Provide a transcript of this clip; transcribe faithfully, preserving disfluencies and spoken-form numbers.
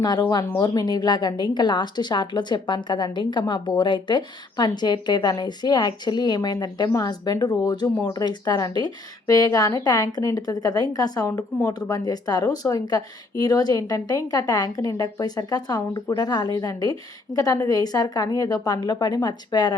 ఉన్నారు one more mini vlog అండి. ఇంకా లాస్ట్ షార్ట్లో చెప్పాను కదండి, ఇంకా మా బోర్ అయితే పనిచేయట్లేదు అనేసి. యాక్చువల్లీ ఏమైందంటే మా హస్బెండ్ రోజు మోటర్ వేస్తారండి. వేయగానే ట్యాంక్ నిండుతుంది కదా, ఇంకా సౌండ్కు మోటార్ బంద్ చేస్తారు. సో ఇంకా ఈరోజు ఏంటంటే ఇంకా ట్యాంక్ నిండకపోయేసరికి ఆ సౌండ్ కూడా రాలేదండి. ఇంకా తను వేశారు కానీ ఏదో పనిలో పడి మర్చిపోయారు.